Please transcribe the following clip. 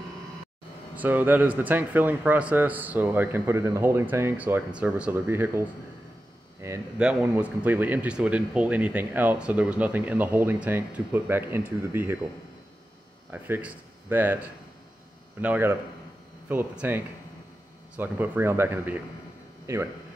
So that is the tank filling process. So I can put it in the holding tank so I can service other vehicles. And that one was completely empty, so it didn't pull anything out, so there was nothing in the holding tank to put back into the vehicle. I fixed that, but now I gotta fill up the tank so I can put Freon back in the vehicle. Anyway,